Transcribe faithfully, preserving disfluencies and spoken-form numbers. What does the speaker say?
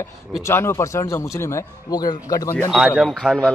पचानवे परसेंट जो मुस्लिम है वो गठबंधन। आजम खान वाला।